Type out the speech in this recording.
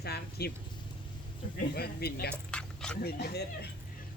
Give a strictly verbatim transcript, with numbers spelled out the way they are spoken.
สามคลิป ว่าบินกัน บินกระเทศ.